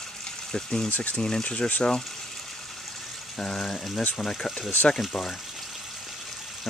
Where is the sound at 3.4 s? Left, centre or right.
Centre.